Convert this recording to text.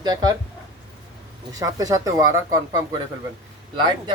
দেখার সাথে সাথে অর্ডার কনফার্ম করে ফেলবেন। লাইভ।